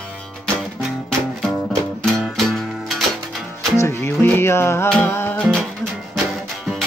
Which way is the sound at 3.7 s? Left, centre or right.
Left.